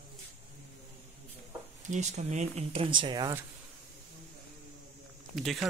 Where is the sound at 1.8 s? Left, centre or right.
Right.